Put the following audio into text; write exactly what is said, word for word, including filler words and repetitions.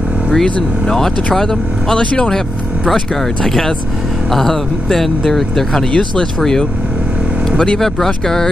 Reason not to try them, unless you don't have brush guards, I guess. Um, then they're, they're kinda useless for you. But if you have brush guards,